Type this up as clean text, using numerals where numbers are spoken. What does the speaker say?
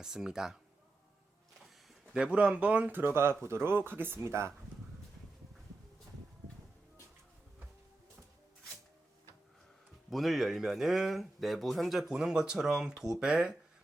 같습니다. 내부로 한번 들어가 보도록 하겠습니다. 문을 열면은 내부 현재 보는 것처럼 도배,